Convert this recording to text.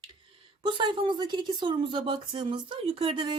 Bu sayfamızdaki iki sorumuza baktığımızda yukarıda